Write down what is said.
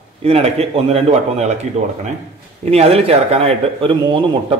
ഇതിനിടയ്ക്ക് 1-2 വട്ടം ഒന്ന് ഇളക്കിയിട്ട് കൊടുക്കണേ. ഇനി അതിൽ ചേർക്കാനായിട്ട് ഒരു 3 മുട്ട.